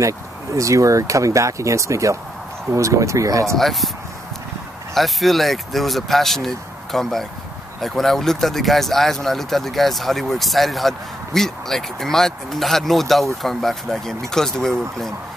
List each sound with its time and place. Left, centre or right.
0.0 s speech: right
3.5 s speech: centre
4.9 s speech: centre